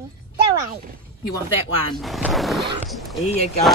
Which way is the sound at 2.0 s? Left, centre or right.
Centre.